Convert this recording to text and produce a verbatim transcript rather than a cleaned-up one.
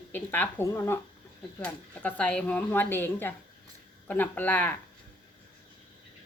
เป็นปลาผงแล้วเนาะเพื่อนๆแล้วก็ใส่หอมหัวแดงจ้ะ ก็น้ำปลาร้า